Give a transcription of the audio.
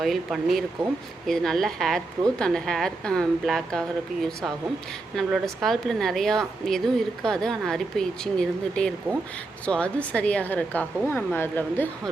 Oil பண்ணியிருக்கோம். இது நல்ல hair growth and hair black ஆகிறதுக்கு யூஸ் ஆகும். நம்மளோட ஸ்கால்பில் நிறையா எதுவும் இருக்காது, ஆனால் அரிப்பு இச்சிங் இருந்துகிட்டே இருக்கும். ஸோ அது சரியாகிறதுக்காகவும் நம்ம அதில் வந்து.